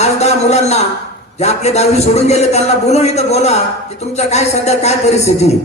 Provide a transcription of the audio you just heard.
5-10 मुलांना जे आपले दहावी सोडून गेले त्यांना बोलून इथं बोला की तुमच्या काय सध्या काय परिस्थिती.